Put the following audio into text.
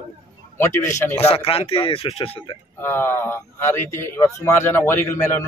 Motivation ಹೊಸ ಕ್ರಾಂತಿ ಸೃಷ್ಟಿಸುತ್ತೆ. ಆ ರೀತಿ ಇವತ್ತು ಸುಮಾರು ಜನ ಓರಿಗಳ ಮೇಲೆ.